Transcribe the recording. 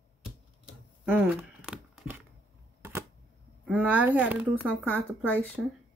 I had to do some contemplation.